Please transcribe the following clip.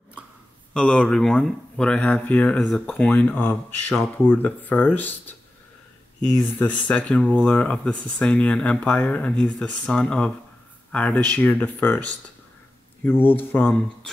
Hello everyone, what I have here is a coin of Shapur I. He's the second ruler of the Sasanian Empire and he's the son of Ardashir I. He ruled from